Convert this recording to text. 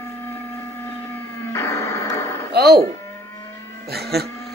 Oh!